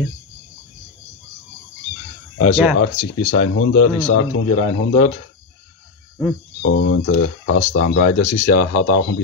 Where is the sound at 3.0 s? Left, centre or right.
Left.